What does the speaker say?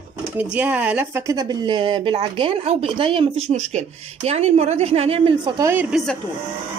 مديها لفه كده بالعجان أو بايديا مفيش مشكلة. يعني المرة دي إحنا هنعمل الفطاير بالزيتون.